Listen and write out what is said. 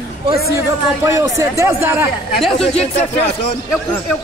Ô Silvio, eu acompanho você desde o dia que você fez. Eu